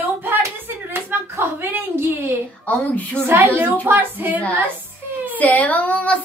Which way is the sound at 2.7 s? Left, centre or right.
Left.